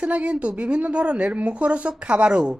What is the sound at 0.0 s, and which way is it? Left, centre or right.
Speech, right.